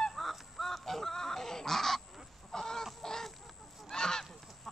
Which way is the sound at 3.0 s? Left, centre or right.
Centre.